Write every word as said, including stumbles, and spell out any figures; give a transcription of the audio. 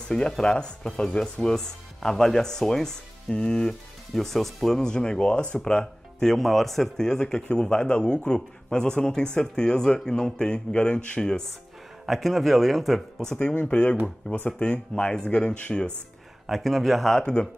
Ir atrás para fazer as suas avaliações e, e os seus planos de negócio para ter maior certeza que aquilo vai dar lucro, mas você não tem certeza e não tem garantias. Aqui na Via Lenta, você tem um emprego e você tem mais garantias. Aqui na Via Rápida,